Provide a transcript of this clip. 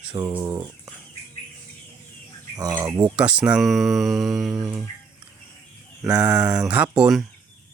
So bukas ng hapon.